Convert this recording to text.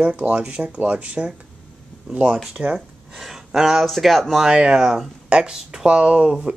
Logitech, Logitech, Logitech. And I also got my X12.